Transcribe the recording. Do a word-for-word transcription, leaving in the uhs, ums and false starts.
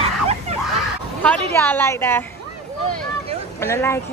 How did y'all like that? I don't like it.